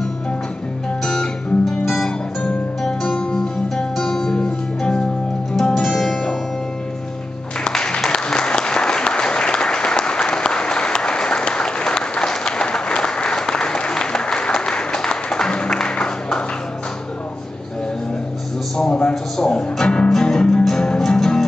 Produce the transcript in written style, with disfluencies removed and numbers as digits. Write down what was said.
This is a song about a song.